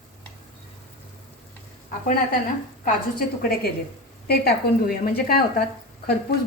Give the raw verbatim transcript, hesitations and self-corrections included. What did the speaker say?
आपण आता ना काजूचे तुकडे केले ते टाकून घेऊया. म्हणजे काय होतात, खरपूस.